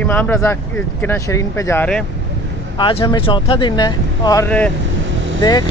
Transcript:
इमाम रज़ा किना शरीन पे जा रहे हैं। आज हमें चौथा दिन है और देख।